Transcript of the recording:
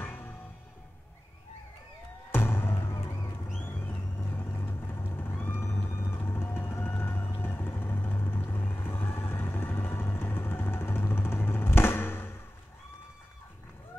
(no speech)